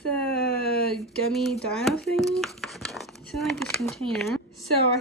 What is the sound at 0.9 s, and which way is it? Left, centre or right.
Speech, centre.